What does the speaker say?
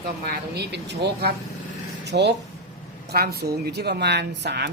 ก็มาตรงนี้เป็นโช้คครับ โช้คความสูงอยู่ที่ประมาณ